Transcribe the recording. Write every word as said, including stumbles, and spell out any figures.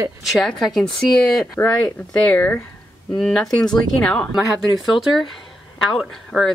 Check, I can see it right there. Nothing's leaking out. I have the new filter out, or